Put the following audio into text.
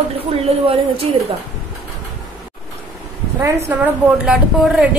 Bottle full ഇതുപോലെ ഇങ്ങനെ ചെയ്തെടുക്കാം. ഫ്രണ്ട്സ്, നമ്മുടെ ബോട്ടിലായിട്ട് ഇപ്പോൾ റെഡി.